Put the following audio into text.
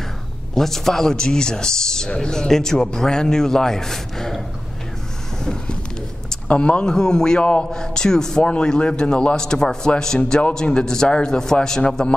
Let's follow Jesus into a brand new life. Among whom we all too formerly lived in the lust of our flesh, indulging the desires of the flesh and of the mind.